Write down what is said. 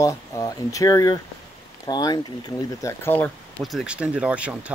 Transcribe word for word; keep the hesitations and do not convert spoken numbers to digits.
Uh, interior, primed, you can leave it that color with the extended arch on top.